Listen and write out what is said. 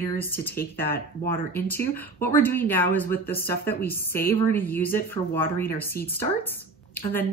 To take that water into. What we're doing now is with the stuff that we save, we're going to use it for watering our seed starts. And then